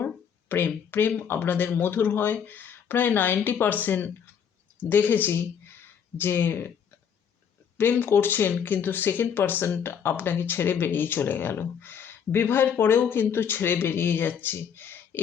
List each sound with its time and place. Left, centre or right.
0.0 s a sound: left
1.3 s speech: left
7.8 s speech: left